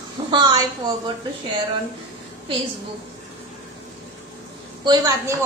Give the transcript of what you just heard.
I forgot to share on Facebook. कोई बात नहीं।